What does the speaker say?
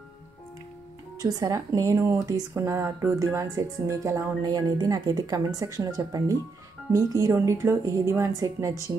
చూసారా, నేను తీసుకున్న 2 దివాన్ సెట్స్ మీకు ఎలా ఉన్నాయి అనేది నాకైతే కమెంట్ సెక్షన్లో చెప్పండి. మీకు ఈ రెండిట్లో ఏ దివాన్ సెట్ నచ్చింది?